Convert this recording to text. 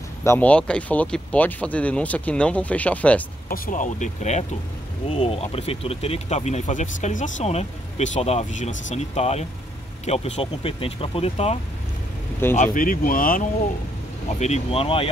Da Mooca e falou que pode fazer denúncia que não vão fechar a festa. Posso lá, o decreto, a prefeitura teria que estar vindo aí fazer a fiscalização, né? O pessoal da vigilância sanitária, que é o pessoal competente para poder estar averiguando aí.